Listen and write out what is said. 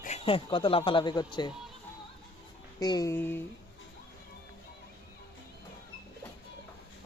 কত লাফালাফি করছে। এই।